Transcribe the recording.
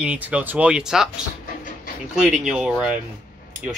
You need to go to all your taps, including your